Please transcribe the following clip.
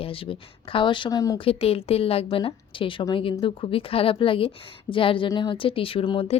আসবে। খাওয়ার সময় মুখে তেল তেল লাগবে না, সেই সময় কিন্তু খুবই খারাপ লাগে, যার জন্য হচ্ছে টিস্যুর মধ্যে।